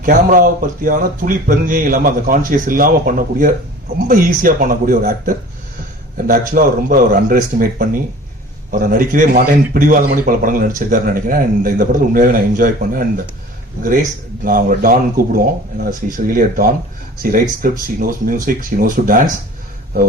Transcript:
கேமராவை பற்றியான துளி பிரஞ்சையும் இல்லாமல், அந்த கான்சியஸ் இல்லாமல் பண்ணக்கூடிய, ரொம்ப ஈஸியாக பண்ணக்கூடிய ஒரு ஆக்டர். அண்ட் ஆக்சுவலாக அவர் ரொம்ப ஒரு அண்டர் எஸ்டிமேட் பண்ணி அவரை நடிக்கவே மாட்டேன்னு பிடிவாதம் பண்ணி பல படங்கள் நடிச்சிருக்காருன்னு நினைக்கிறேன். அண்ட் இந்த படத்தை உண்மையாகவே நான் என்ஜாய் பண்ணேன். அண்ட் கிரேஸ், நான் அவங்கள டான் கூப்பிடுவோம். ஏன்னா she's really don. She write script, she knows music, she knows to dance.